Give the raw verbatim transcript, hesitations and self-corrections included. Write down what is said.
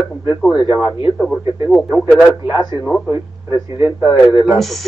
Cumplir con el llamamiento porque tengo, tengo que dar clases, ¿no? Soy presidenta de, de la